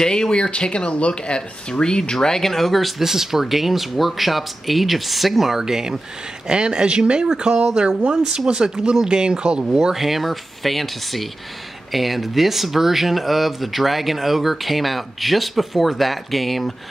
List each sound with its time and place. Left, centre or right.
0.0 s speech: centre
3.0 s speech: centre
6.5 s speech: right
9.9 s speech: centre